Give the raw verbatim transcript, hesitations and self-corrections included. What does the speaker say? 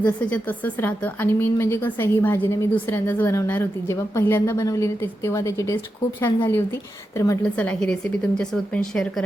जसंच्या तसंच राहतं. आणि मेन म्हणजे कसं, ही भाजी ना मी दुसऱ्यांदाच बनवणार होती. जेव्हा पहिल्यांदा बनवली ना तेव्हा त्याची टेस्ट खूप छान झाली होती. तर म्हटलं चला, ही रेसिपी तुमच्यासोबत पण शेअर करा.